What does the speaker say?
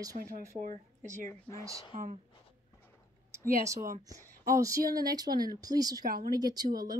2024 is here. Nice. Yeah, so I'll see you in the next one, and please subscribe. I want to get to 11.